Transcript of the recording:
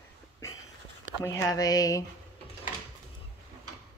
We have a